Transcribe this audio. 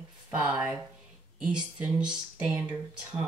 5 Eastern Standard Time.